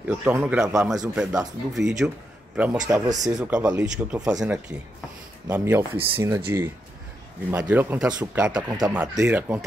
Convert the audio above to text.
Eu torno a gravar mais um pedaço do vídeo para mostrar a vocês o cavalete que eu estou fazendo aqui na minha oficina de madeira. Quanta sucata, quanta madeira, quanta